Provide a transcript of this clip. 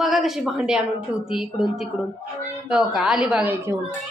बघा कशी भांडी आणून ठेवती इकडून तिकडून. हो का, आली बघा घेऊन.